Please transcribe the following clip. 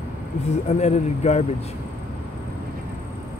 This is unedited garbage.